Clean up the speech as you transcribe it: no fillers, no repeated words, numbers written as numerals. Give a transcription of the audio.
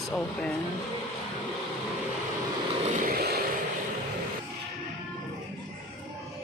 Open.